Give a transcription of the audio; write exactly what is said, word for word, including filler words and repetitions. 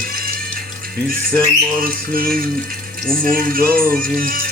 Bilsem varsın umurgahım.